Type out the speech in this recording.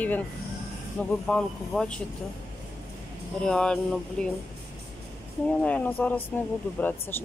Гривень. Ну ви банку бачите? Реально, блін. Ну я, наверное, зараз не буду брати. Це ж.